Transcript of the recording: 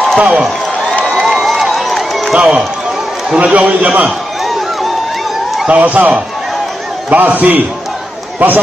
Sawa sawa, unajua huyu jamaa sawa sawa. Basi kwa.